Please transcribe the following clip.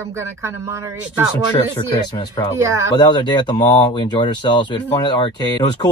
I'm gonna kind of moderate that Just do some trips for one this year. Christmas, probably. Yeah. But that was our day at the mall. We enjoyed ourselves. We had fun at the arcade. It was cool.